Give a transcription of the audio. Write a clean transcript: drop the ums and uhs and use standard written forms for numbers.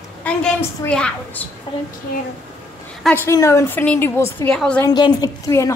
Endgame's 3 hours. I don't care. Actually, no, Infinity War's 3 hours. Endgame's like 3.5.